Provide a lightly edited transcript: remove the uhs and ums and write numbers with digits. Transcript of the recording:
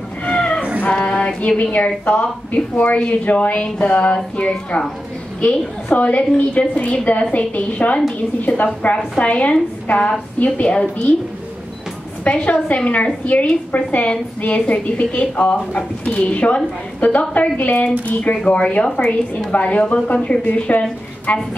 Giving your talk before you join the SEARCA. Okay, so let me just read the citation. The Institute of Crop Science, CAPS, UPLB Special Seminar Series presents the Certificate of Appreciation to Dr. Glenn D. Gregorio for his invaluable contribution as